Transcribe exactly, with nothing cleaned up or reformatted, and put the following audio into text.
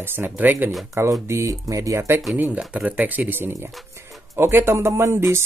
Snapdragon ya. Kalau di MediaTek ini nggak terdeteksi di sininya. Oke teman-teman, di